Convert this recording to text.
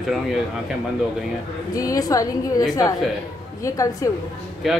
पूछ रहा हूँ, ये आंखें बंद हो गई हैं। जी, ये स्वेलिंग की वजह से कब से है? ये कल से हुआ। क्या?